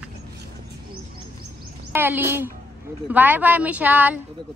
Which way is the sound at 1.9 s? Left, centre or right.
Centre.